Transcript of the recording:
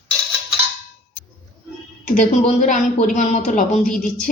তো দেখুন বন্ধুরা, আমি পরিমাণ মতো লবণ দিয়ে দিচ্ছি।